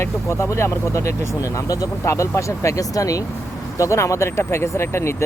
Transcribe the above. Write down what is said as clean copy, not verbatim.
একটু কথা বলি, আমার কথাটা একটু শুনেন। আমরা যখন ট্রাভেল পাসের প্যাকেজটা নিই তখন আমাদের একটা প্যাকেজের একটা নির্ধারিত।